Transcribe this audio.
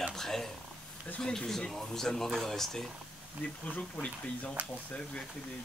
Après, quand on nous a demandé de rester. Des projets pour les paysans français, vous avez fait des.